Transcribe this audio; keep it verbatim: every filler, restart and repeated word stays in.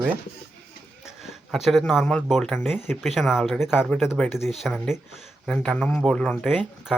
అటు సైడ్ అయితే normal bolt అండి, ఇప్పించాను ఆల్రెడీ. కార్బెట్ అయితే బయట తీసానండి. రెండు టన్నం బోల్ట్లు ఉంటాయి.